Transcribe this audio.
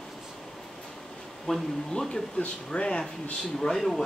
When you look at this graph, you see right away.